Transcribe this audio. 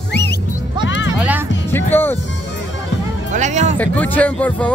Hola. Chicos. Hola, viejo. Escuchen, por favor.